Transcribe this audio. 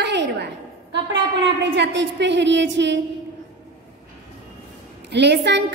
પહેરવા. કપડાં પણ આપણે જાતે જ પહેરીએ છીએ. લેસન.